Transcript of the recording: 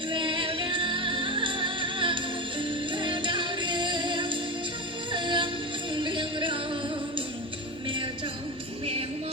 แววดาว แววดาวเรืองช่องเมืองเรืองรอง แมวจ้องแมวม